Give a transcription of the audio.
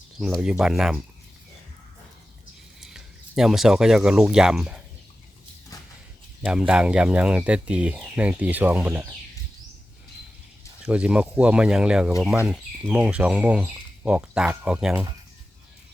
สำหรับอยู่บ้านน้ำ ยามมื้อเช้าเขาเจ้าก็ลุกยาม ยามด่างยามหยังตั้งแต่ตี 1 ตี 2 พุ่นล่ะ ส่วนสิมาคั่วมาหยังแล้วก็ประมาณโมง 2 โมง ออกตากออกหยัง